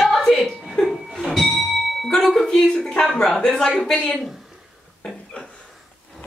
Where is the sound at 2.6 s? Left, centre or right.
Left.